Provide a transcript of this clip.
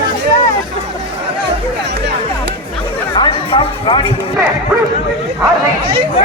நான் ஸ்டாப் ராணி.